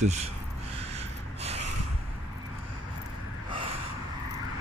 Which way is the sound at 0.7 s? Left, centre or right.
Centre.